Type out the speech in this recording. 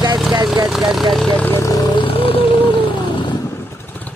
Guys, guys, guys, guys, guys, guys, guys.